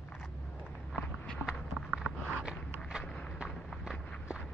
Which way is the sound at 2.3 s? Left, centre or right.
Centre.